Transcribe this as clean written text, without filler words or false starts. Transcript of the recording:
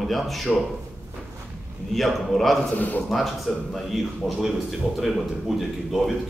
Що в ніякому разі це не позначиться на їх можливості отримати будь-які довідки.